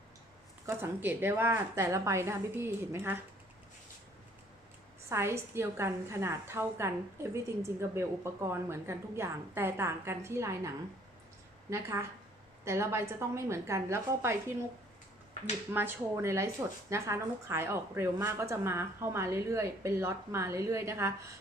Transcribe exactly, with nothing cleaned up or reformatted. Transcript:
ก็สังเกตได้ว่าแต่ละใบนะคะพี่ๆเห็นไหมคะ ไซส์เดียวกันขนาดเท่ากัน everything jingle bell อุปกรณ์เหมือนกันทุกอย่าง แต่ต่างกันที่ลายหนังนะคะ แต่ละใบจะต้องไม่เหมือนกัน แล้วก็ใบที่นุกหยิบมาโชว์ในไลฟ์สดนะคะน้องนุกขายออกเร็วมากก็จะมาเข้ามาเรื่อยๆ เป็นล็อตมาเรื่อยๆนะคะ